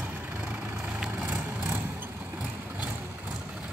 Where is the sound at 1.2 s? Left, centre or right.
Right.